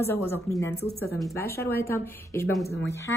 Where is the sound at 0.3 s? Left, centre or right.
Centre.